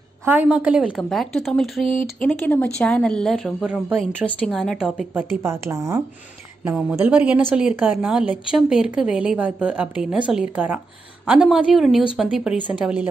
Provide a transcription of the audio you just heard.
Hi மக்களே, welcome back to Tamil treat. இன்றைக்கி நம்ம சேனலில் ரொம்ப ரொம்ப இன்ட்ரெஸ்டிங்கான டாபிக் பற்றி பார்க்கலாம். நம்ம முதல்வர் என்ன சொல்லியிருக்காருன்னா, லட்சம் பேருக்கு வேலைவாய்ப்பு அப்படின்னு சொல்லியிருக்காராம். அந்த மாதிரி ஒரு நியூஸ் வந்து இப்போ ரீசெண்டாக வெளியில்.